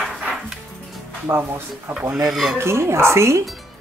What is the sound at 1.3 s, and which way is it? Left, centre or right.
Speech, right.